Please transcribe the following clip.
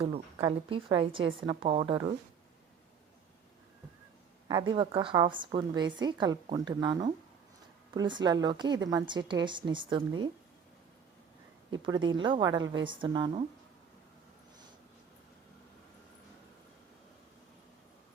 కలిపి ఫ్రై చేసిన పౌడరు అది ఒక హాఫ్ స్పూన్ వేసి కలుపుకుంటున్నాను. పులుసులలోకి ఇది మంచి టేస్ట్ని ఇస్తుంది. ఇప్పుడు దీనిలో వడలు వేస్తున్నాను.